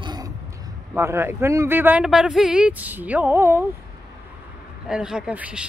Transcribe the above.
Maar ik ben weer bijna bij de fiets. Jo. En dan ga ik eventjes.